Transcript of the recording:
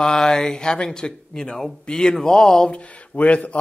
By having to, be involved with